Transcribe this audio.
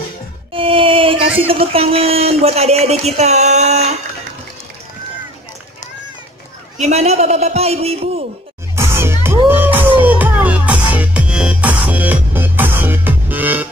Hey, kasih tepuk tangan buat adik-adik kita. Gimana bapak-bapak, ibu-ibu?